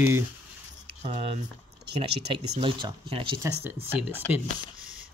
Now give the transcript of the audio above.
You can actually take this motor, you can actually test it and see if it spins.